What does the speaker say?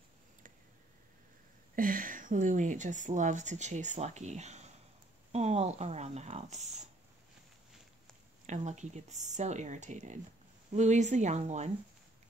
Louie just loves to chase Lucky all around the house. And Lucky gets so irritated. Louie's the young one.